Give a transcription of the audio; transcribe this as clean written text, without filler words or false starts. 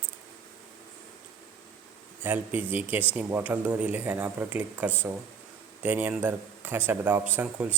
LPG ગેસની bottle દોરી લે, એના પર ક્લિક કરશો. તેની અંદર ખાસા બધા ઓપ્શન ખુલશે.